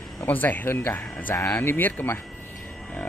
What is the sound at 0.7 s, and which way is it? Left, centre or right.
Speech, left.